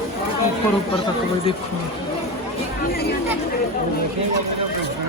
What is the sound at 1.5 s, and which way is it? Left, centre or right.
Speech, centre.